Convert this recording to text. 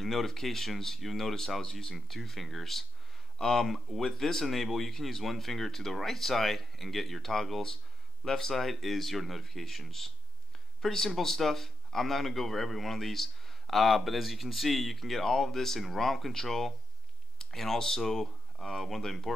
Notifications, you'll notice I was using two fingers. With this enable, you can use one finger to the right side and get your toggles. Left side is your notifications. Pretty simple stuff. I'm not going to go over every one of these, but as you can see, you can get all of this in ROMControl, and also one of the important